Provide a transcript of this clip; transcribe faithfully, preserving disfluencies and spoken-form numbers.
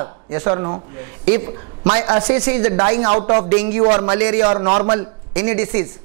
Yes or no? Yes. If my assessee is dying out of dengue or malaria or normal any disease.